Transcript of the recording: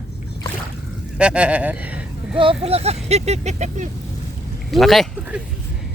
Gwapo laki. Laki.